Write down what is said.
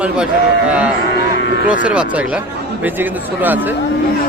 মাস বয়সের ক্রসের বাচ্চা এগুলা, বেশি কিন্তু ছোট আছে।